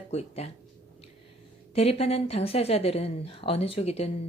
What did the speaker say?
있다. 대립하는 당사자들은 어느 쪽이든.